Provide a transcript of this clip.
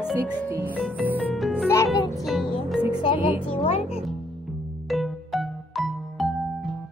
60, 70, 60, 71.